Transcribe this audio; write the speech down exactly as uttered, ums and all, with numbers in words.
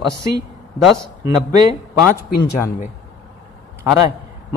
अस्सी दस नब्बे पाँच पंचानवे आ रहा है।